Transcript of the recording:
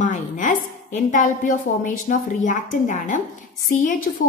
Minus enthalpy of formation of reactant ആണ് CH4.